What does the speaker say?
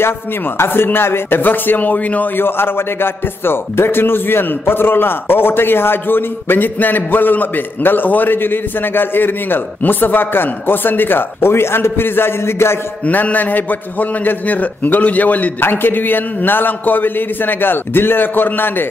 Yafnima Afrique naaɓe e vaccin mo wino yo ar waɗe ga test o. Direct News wiyen pétrole o ko tagui ha joni ɓe jittinani ballal mabɓe ngal hoorejo leydi Sénégal erningal. Moustapha Kane ko syndicat o wi entreprise aji liggaki nannani hay batte holno jaltinirta ngaaluji e wallidde. Enquête wiyen nalankoɓe leydi Sénégal dillere corona nde.